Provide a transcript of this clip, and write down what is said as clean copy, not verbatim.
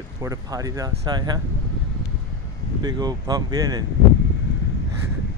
Porta potties outside, huh? Big old pumpkin and.